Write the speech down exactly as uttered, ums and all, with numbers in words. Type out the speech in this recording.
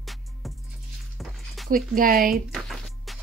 Quick guide.